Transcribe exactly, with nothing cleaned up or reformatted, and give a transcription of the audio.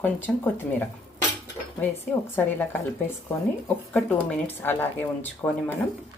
కొంచెం కొత్తిమీర వేసి ఒకసారి ఇలా కలిపేసుకొని ఒక్క టూ మినిట్స్ అలాగే ఉంచుకొని మనం.